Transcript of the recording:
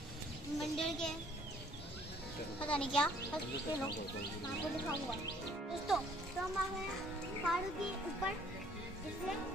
मंदिर के पता नहीं क्या, बस चलो मैं आपको दिखाऊंगा। दोस्तों तो हम आ गए हैं पहाड़ों के ऊपर, इसलिए।